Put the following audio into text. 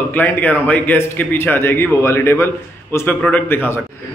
Client कह रहा हूँ भाई, गेस्ट के पीछे आ जाएगी वो वाली टेबल, उस पर प्रोडक्ट दिखा सकते हैं।